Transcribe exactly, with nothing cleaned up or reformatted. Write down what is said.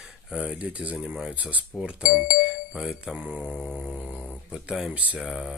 Дети занимаются спортом, поэтому пытаемся.